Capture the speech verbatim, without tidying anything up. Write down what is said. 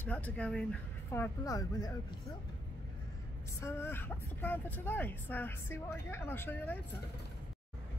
About to go in Five Below when it opens up. So uh, that's the plan for today. So see what I get and I'll show you later.